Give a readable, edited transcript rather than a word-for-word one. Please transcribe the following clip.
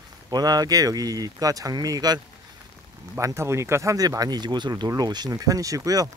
워낙에 여기가 장미가 많다 보니까 사람들이 많이 이곳으로 놀러 오시는 편이시고요.